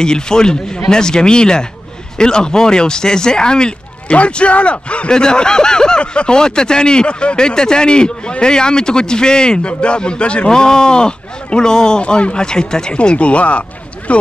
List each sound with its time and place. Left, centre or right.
0.0 s speech: centre